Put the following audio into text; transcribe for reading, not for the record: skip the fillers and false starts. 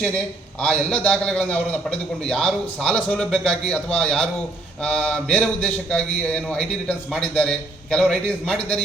ಆ ಎಲ್ಲ ದಾಖಲೆಗಳನ್ನು ಅವರನ್ನು ಪಡೆದುಕೊಂಡು ಯಾರು ಸಾಲ ಸೌಲಭ್ಯಕ್ಕಾಗಿ ಅಥವಾ ಯಾರು ಬೇರೆ ಉದ್ದೇಶಕ್ಕಾಗಿ ಏನು IT returns ಮಾಡಿದ್ದಾರೆ, ಕೆಲವರು IT ಮಾಡಿದ್ದಾರೆ.